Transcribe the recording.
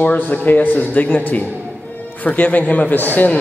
Zacchaeus' dignity, forgiving him of his sin.